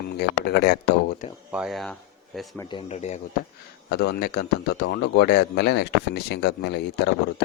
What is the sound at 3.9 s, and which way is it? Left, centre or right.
Speech, left.